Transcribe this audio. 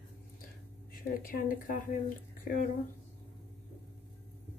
Şöyle kendi kahvemi döküyorum.